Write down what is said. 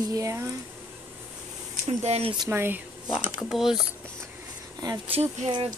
Yeah. And then it's my walkables. I have two pair of